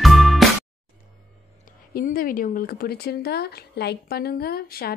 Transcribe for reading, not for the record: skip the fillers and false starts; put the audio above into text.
இந்த வீடியோ உங்களுக்கு பிடிச்சிருந்தா லைக் பண்ணுங்கள், ஷேர்.